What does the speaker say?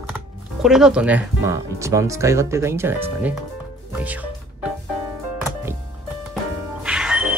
これだとね、まあ一番使い勝手がいいんじゃないですかね。よいしょ。はい。